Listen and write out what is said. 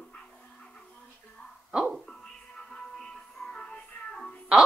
Oh.